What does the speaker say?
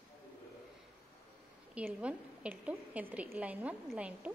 L1, L2, L3, line 1, line 2.